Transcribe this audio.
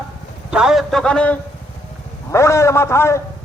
চায়ের দোকানে, মোড়ের মাথায়।